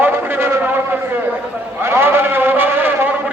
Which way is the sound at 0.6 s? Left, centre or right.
Right.